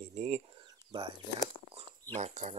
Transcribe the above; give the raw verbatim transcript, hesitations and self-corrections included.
Ini banyak makanan.